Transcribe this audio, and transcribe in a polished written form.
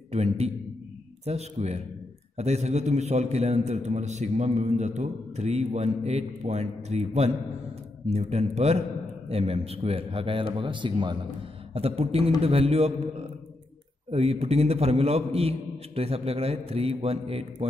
20चा square. आता हे सगळं तुम्ही सॉल्व केल्यानंतर तुम्हाला सिग्मा मिळून जातो 318.31 newton per mm square. हा काय आला बघा, सिग्मा आला. आता putting in the formula of E, stress आपल्याकडे आहे 318.